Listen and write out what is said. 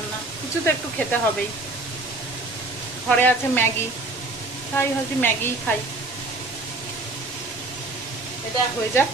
না, কিছু তো একটু খেতে হবেই। ঘরে আছে ম্যাগি, তাই হয়তো ম্যাগিই খাই। এটা হয়ে যাক।